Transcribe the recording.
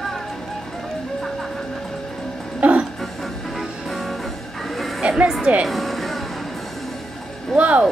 Ugh. It missed it. Whoa.